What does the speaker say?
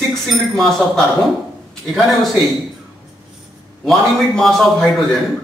6 unit mass of carbon, এখানেও সেই 1 unit mass of hydrogen.